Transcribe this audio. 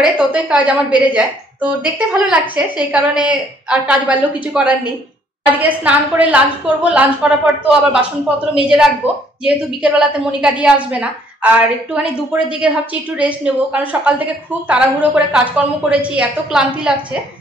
ততই কাজ আমার বেড়ে যায়। তো দেখতে ভালো লাগছে, সেই কারণে আর কাজ বাড়লেও কিছু করার নেই। আজকে স্নান করে লাঞ্চ করব, লাঞ্চ করার পর তো আবার বাসনপত্র মেজে রাখবো, যেহেতু বিকেলবেলাতে মনিকা দিয়ে আসবে না। আর একটুখানি দুপুরের দিকে ভাবছি একটু রেস্ট নেবো, কারণ সকাল থেকে খুব তাড়াহুড়ো করে কাজকর্ম করেছি, এত ক্লান্তি লাগছে।